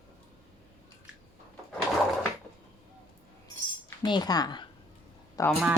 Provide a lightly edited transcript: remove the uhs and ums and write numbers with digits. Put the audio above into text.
นี่ค่ะ ต่อมา